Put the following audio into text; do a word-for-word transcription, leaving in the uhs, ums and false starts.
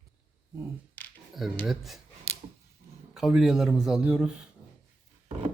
Evet. Kabilyalarımızı alıyoruz.